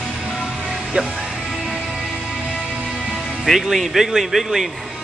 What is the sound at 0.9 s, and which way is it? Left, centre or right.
Speech, right.